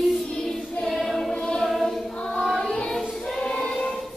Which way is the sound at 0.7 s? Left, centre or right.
Centre.